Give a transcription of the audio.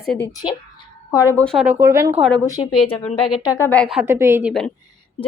দিচ্ছি। ঘরে বসে অর্ডার করবেন, ঘরে বসেই পেয়ে যাবেন। ব্যাগের টাকা ব্যাগ হাতে পেয়ে দিবেন।